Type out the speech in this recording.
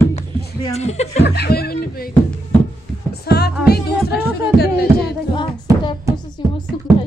साथ में दूसरा शुरू करना चाहिए।